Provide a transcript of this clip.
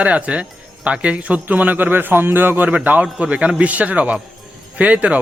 আছে তাকে শত্রু মনে করবে, সন্দেহ করবে, ডাউট করবে। কেন? বিশ্বাসের অভাব, ফেইথের অভাব।